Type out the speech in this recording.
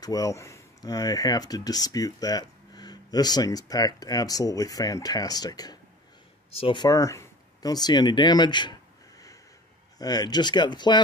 Well. I have to dispute that. This thing's packed absolutely fantastic. So far, don't see any damage. I just got the plastic.